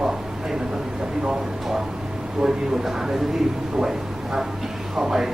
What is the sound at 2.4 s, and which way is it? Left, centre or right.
Speech, centre.